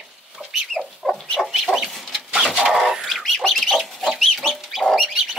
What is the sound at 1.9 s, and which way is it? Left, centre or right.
Chicken, centre.